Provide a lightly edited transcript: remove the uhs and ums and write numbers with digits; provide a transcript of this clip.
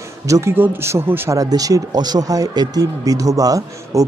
জকিগঞ্জ সহ সারা দেশের অসহায় এতিম, বিধবা ও